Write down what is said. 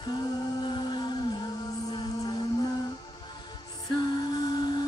Follow not.